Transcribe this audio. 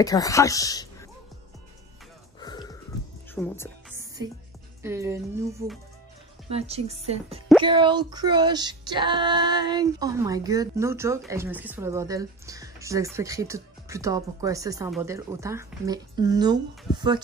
Avec un H. Je vous montre ça. C'est le nouveau matching set Girl Crush Gang! Oh my God, no joke. Hey, je m'excuse pour le bordel. Je vous expliquerai tout plus tard pourquoi ça c'est en bordel autant. Mais no fucking.